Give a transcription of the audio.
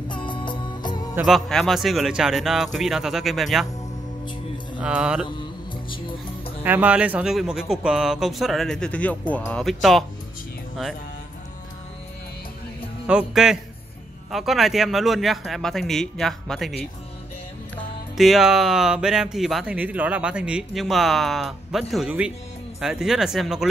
Dạ vâng, em xin gửi lời chào đến quý vị đang theo dõi kênh em nhé. Em lên sóng cho quý vị một cái cục công suất ở đây đến từ thương hiệu của Victor. Đấy. Ok. Con này thì em nói luôn nhá, em bán thanh lý nhá, bán thanh lý. Thì bên em thì bán thanh lý thì nó là bán thanh lý, nhưng mà vẫn thử cho quý vị. Đấy, thứ nhất là xem nó có.